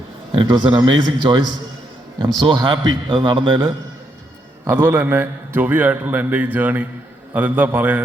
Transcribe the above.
It was an amazing choice. I am so happy അത് നടന്നതിൽ. അതുപോലെ തന്നെ ടൊവിയായിട്ടുള്ള എന്റെ ഈ ജേണി, അതെന്താ പറയുക.